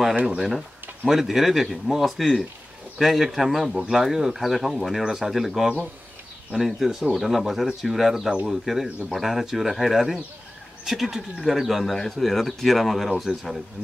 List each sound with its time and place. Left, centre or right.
0.1 s speech: right
0.4 s speech: centre